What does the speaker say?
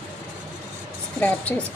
Scrap చేసుకో.